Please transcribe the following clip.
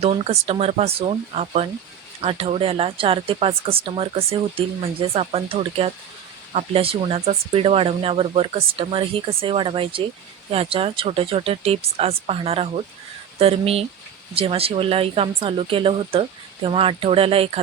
2 कस्टमरपासून आपण आठवड्याला 4 ते 5 कस्टमर कसे होतील, म्हणजेच आपण थोडक्यात आपल्या शिवणाचा स्पीड वाढवण्याबरोबर कस्टमरही कसे वाढवायचे याच्या छोट्या छोट्या टिप्स आज पाहणार आहोत. तर मी जेव्हा शिलाई काम चालू केलं होतं तेव्हा आठवड्याला एखादा